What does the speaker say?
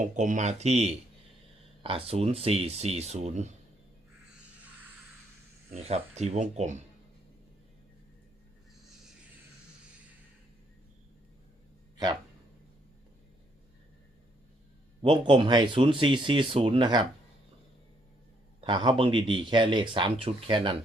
งกลมมาที่ 0440 นี่ครับที่วงกลม ครับ วงกลมให้ 0440 นะครับ ถ้าเขาเบิ่งดีๆ แค่เลข 3 ชุดแค่นั้น